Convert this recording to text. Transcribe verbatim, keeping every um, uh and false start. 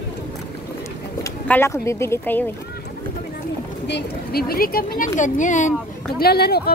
Kala ko bibili kayo eh. Hindi, bibili kami ng ganyan. Maglalaro kami.